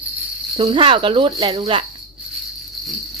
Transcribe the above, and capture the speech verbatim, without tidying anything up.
ถุงเท้าก็รุดแหละลูกละ